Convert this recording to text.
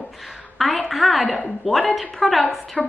I add water to products to